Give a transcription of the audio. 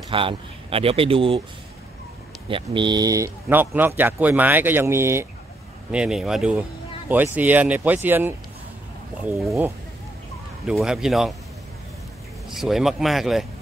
คารเดี๋ยวไปดู เนี่ยมีนอกจากกล้วยไม้ก็ยังมี นี่มาดูโป๊ยเซียนในโป๊ยเซียน โอ้โห ดูครับพี่น้อง สวยมากๆเลย